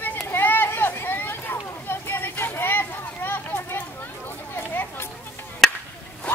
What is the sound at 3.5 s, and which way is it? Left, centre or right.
Children playing, left.